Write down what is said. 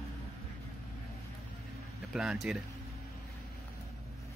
They planted.